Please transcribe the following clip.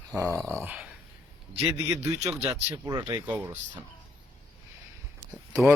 যেদিকে দুই চোখ যাচ্ছে পুরোটাই কবরস্থান। তোমার।